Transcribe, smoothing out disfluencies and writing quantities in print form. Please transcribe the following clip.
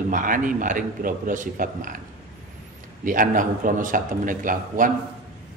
Ma'ani maring pira-pira sifat ma'ani. Li annahu krana sak temene kelakuan.